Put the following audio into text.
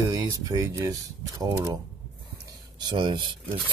These pages total. So there's